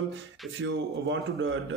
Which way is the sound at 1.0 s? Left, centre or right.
Right.